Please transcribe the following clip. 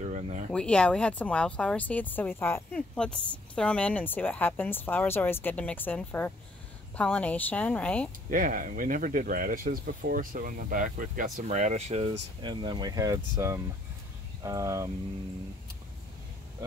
Threw in there. We had some wildflower seeds, so we thought, let's throw them in and see what happens. Flowers are always good to mix in for pollination, right? Yeah, and we never did radishes before, so in the back we've got some radishes, and then we had some